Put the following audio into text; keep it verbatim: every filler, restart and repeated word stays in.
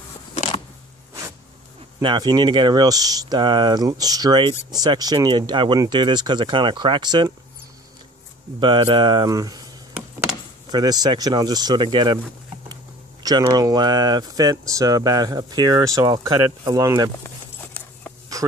Now, if you need to get a real uh, straight section, you, I wouldn't do this because it kind of cracks it. But um, for this section, I'll just sort of get a general uh, fit. So about up here, so I'll cut it along the